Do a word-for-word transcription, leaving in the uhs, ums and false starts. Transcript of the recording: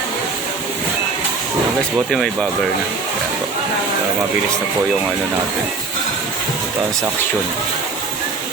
So guys, buti may bagger na. Kaya po, para mabilis na po yung ano natin, transaction.